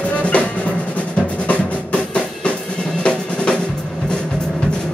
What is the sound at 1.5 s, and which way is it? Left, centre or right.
Music, left.